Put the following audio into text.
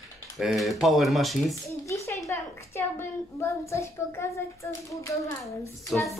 Power Machines. Dzisiaj chciałbym wam coś pokazać, co zbudowałem. Co?